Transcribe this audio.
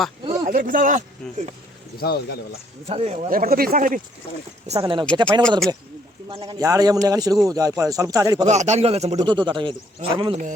నేను గట్ట పైన కూడా తలుపులే. యాడ ఏమున్నా కానీ చెడుగు సలుపుతా అదే. దానికి కూడా. వద్దు, వద్దు, అట్ట లేదు. చర్మం.